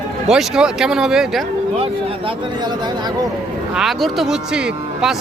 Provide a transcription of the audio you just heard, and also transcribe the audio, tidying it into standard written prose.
বয়স কেমন হবে এটা? আগর তো বুঝছি, 5।